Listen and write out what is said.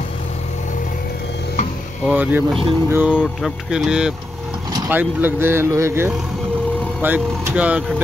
और ये मशीन जो ट्रप्ट के लिए पाइप लगते हैं, लोहे के पाइप का खड्डे।